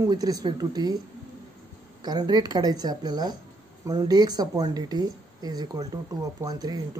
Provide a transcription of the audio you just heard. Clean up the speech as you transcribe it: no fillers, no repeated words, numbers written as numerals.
With respect to t, कारण rate काढायचं आहे आपल्याला, म्हणून dx upon dt is equal to 2 upon 3 into.